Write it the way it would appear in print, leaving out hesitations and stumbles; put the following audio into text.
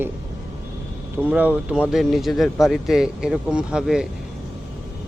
তোমরাও তোমাদের নিজেদের বাড়িতে এরকমভাবে।